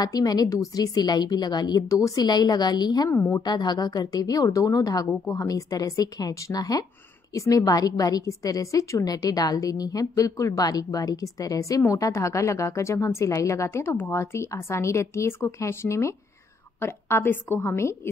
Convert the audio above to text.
साथ ही मैंने दूसरी सिलाई भी लगा ली है, दो सिलाई लगा ली है मोटा धागा करते हुए, और दोनों धागों को हमें इस तरह से खींचना है। इसमें बारीक बारीक इस तरह से चुन्नटें डाल देनी है, बिल्कुल बारीक बारीक इस तरह से। मोटा धागा लगाकर जब हम सिलाई लगाते हैं तो बहुत ही आसानी रहती है इसको खींचने में। और अब इसको हमें